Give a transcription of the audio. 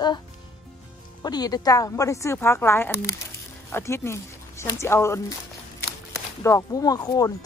พอดีเด้อจ้า บ่ได้ซื้อผักหลายอันอาทิตย์นี้ ฉันสิเอาอันดอกบลูมะโคน